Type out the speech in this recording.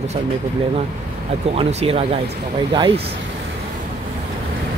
Kung saan may problema at kung anong sira, guys. Okay guys?